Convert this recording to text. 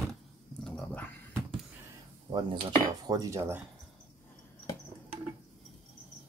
No dobra. Ładnie zaczęła wchodzić, ale